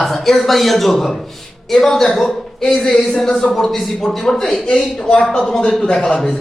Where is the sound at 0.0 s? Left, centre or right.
Centre.